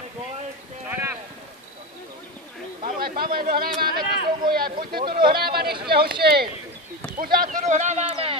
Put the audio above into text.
Pavle, Pavle, dohráváme ty souboje, pojďte to dohrávat ještě, hoši! Pořád to dohráváme!